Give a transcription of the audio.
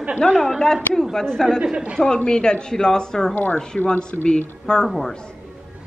No, that too. But Stella told me that she lost her horse. She wants to be her horse.